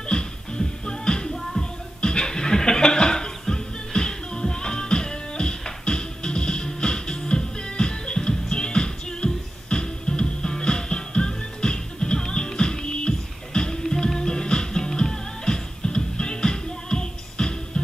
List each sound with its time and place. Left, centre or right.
0.0 s music: left
1.6 s chuckle: left